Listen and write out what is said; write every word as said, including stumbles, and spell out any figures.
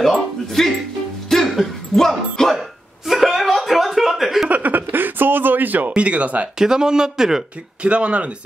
よ。 Three, two, one、はい。待って待って待って、想像以上。見てください。毛玉になってる。け毛玉になるんです。